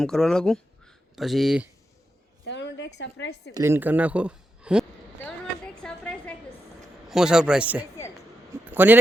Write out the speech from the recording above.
કરવા લાગું, પછી તમારા માટે એક સરપ્રાઈઝ છે. ક્લીન કરી નાખું. હું તમારા માટે એક સરપ્રાઈઝ રાખ્યું. હું સરપ્રાઈઝ છે? સ્પેશિયલ. કોની?